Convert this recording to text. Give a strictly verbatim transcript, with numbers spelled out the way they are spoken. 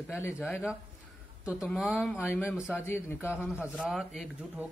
पहले जाएगा। तो तमाम आइम्मा मसाजिद, निकाहन हजरात एकजुट हो।